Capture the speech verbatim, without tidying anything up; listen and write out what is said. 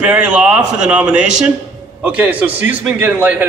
Barry Law for the nomination. Okay, so Steve's been getting lightheaded.